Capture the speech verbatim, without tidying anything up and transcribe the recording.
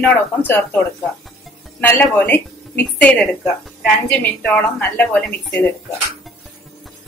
ഇതിനോടൊപ്പം ചേർത്ത് കൊടുക്കുക. നല്ലപോലെ മിക്സ് ചെയ്തെടുക്കുക. ഒരു അഞ്ച് മിനിറ്റോളം നല്ലപോലെ മിക്സ് ചെയ്തെടുക്കുക.